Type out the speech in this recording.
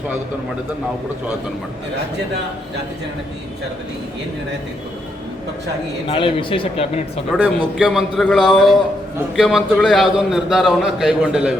ಸ್ವಾಗತ ಮಾಡಿದ್ದಾರೆ, ನಾವು ಕೂಡ ಸ್ವಾಗತ ಮಾಡ್ತೀವಿ. ರಾಜ್ಯದ ಜಾತಿ ಜನಗಣತಿ ವಿಚಾರದಲ್ಲಿ ಏನು ನಿರ್ಣಯ ತೆಗೆದುಕೊಳ್ಳಬೇಕು ಪಕ್ಷ ಆಗಿ ಏನ್? ನಾಳೆ ವಿಶೇಷ ಕ್ಯಾಬಿನೆಟ್ ಸಭೆ. ನೋಡಿ, ಮುಖ್ಯಮಂತ್ರಿಗಳು ಯಾವುದೊಂದು ನಿರ್ಧಾರವನ್ನು ಕೈಗೊಂಡಿಲ್ಲ.